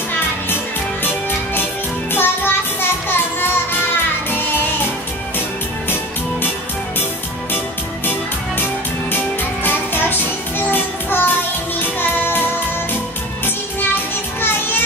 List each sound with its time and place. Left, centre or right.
1.0 s music: left
9.1 s music: left